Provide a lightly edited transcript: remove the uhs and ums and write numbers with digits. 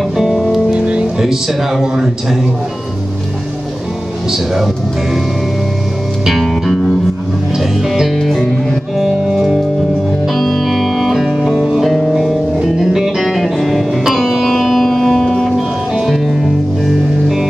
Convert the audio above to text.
Who said I want her tank? Who said I want her tank?